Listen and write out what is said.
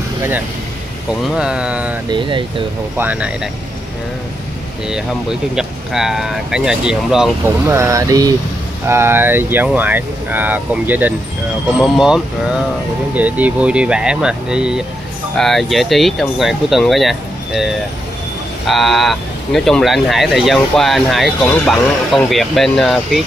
Cả nhà cũng để đây từ hôm qua này đây. Thì hôm bữa chủ nhật cả nhà chị Hồng Loan cũng đi dã ngoại cùng gia đình, cùng móm móm của chú chị đi vui đi vẻ mà đi giải trí trong ngày cuối tuần cả nhà. Thì nói chung là anh Hải thời gian qua anh Hải cũng bận công việc bên phía.